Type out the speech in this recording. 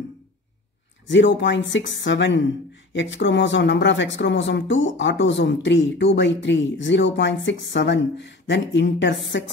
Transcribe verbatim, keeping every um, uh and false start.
zero point six seven. X chromosome, number of X chromosome two, autosome three, two by three, zero point six seven. Then intersex.